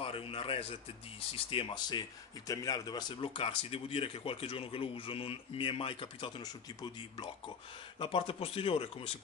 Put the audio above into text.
Fare un reset di sistema se il terminale dovesse bloccarsi. Devo dire che qualche giorno che lo uso non mi è mai capitato nessun tipo di blocco. La parte posteriore, come si